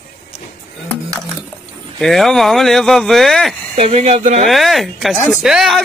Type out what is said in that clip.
ఏ మామూలు ఏ బాబు కష్టం.